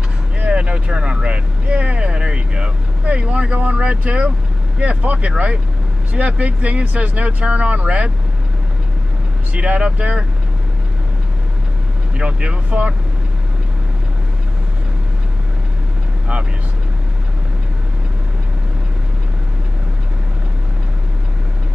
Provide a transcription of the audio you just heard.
Yeah, no turn on red. Yeah, there you go. Hey, you want to go on red too? Yeah, fuck it, right? See that big thing that says no turn on red? You see that up there? You don't give a fuck? Obviously.